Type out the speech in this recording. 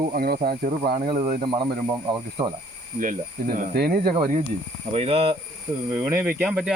അങ്ങനെ സാധനം ചെറു പ്രാണികൾ ഇതിന്റെ മണം വരുമ്പം അവർക്ക് ഇഷ്ടമല്ല. ഇല്ലല്ല. ഇല്ല, തേനീച്ചയൊക്കെ വരികയും ചെയ്യും. അപ്പോൾ ഇത് വിപണി വിൽക്കാൻ പറ്റിയ.